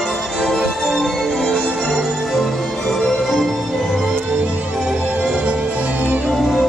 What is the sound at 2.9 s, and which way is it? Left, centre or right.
Music, centre.